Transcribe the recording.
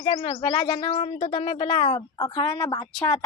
પેલા જન્મમાં તો તમે પેલા અખાડાના બાદશાહ હતા.